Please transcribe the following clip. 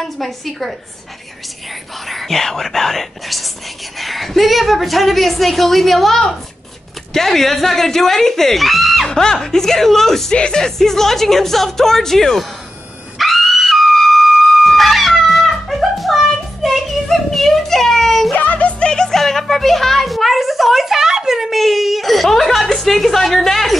My secrets. Have you ever seen Harry Potter? Yeah, what about it? There's a snake in there. Maybe if I pretend to be a snake, he'll leave me alone. Gabby, that's not going to do anything. He's getting loose. Jesus, he's launching himself towards you. It's a flying snake. He's a mutant. God, the snake is coming up from behind. Why does this always happen to me? Oh my God, the snake is on your neck.